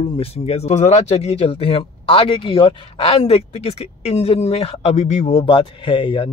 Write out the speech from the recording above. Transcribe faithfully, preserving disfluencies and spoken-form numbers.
Missing है। तो ज़रा चलिए चलते हैं हम आगे की ओर एंड देखते हैं कि इसके इंजन में अभी भी वो बात है या नहीं।